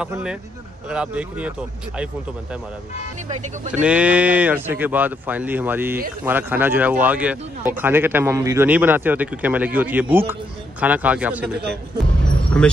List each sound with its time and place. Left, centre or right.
0.0 s speech: centre
3.3 s speech: right
3.8 s a man's voice: centre
12.6 s speech: centre